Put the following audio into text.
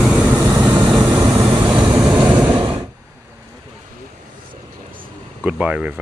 Goodbye, river.